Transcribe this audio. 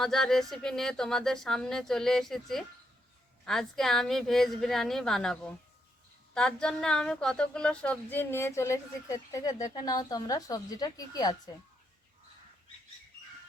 মজার রেসিপি নিয়ে তোমাদের সামনে চলে এসেছি। আজকে আমি ভেজ বিরিয়ানি বানাবো। তার জন্য আমি কতগুলো সবজি নিয়ে চলে এসেছি ক্ষেত থেকে। দেখে নাও তোমরা সবজিটা কি কি আছে।